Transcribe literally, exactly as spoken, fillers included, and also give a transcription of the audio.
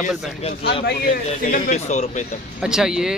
Double bed. Single जो है आपको मिल जाएगा इक्कीस सौ रुपये तक। अच्छा, ये।